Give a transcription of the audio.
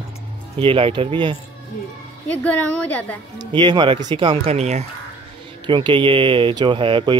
ये लाइटर भी है, ये गर्म हो जाता है। ये हमारा किसी काम का नहीं है क्योंकि ये जो है कोई।